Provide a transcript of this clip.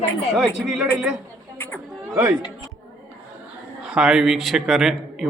ಓಯ್ ಚಿನ್ನಿ, ಇಲ್ಲ ಇಲ್ಲಿ. ಓಯ್. ಹಾಯ್ ವೀಕ್ಷಕರೇ.